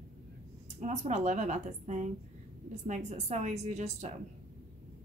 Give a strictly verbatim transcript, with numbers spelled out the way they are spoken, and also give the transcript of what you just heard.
And that's what I love about this thing. It just makes it so easy just to